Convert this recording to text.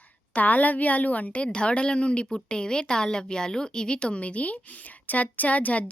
తాళవ్యాలు అంటే దవడల నుండి పుట్టేవే తాళవ్యాలు. ఇవి 9. చచ్చ.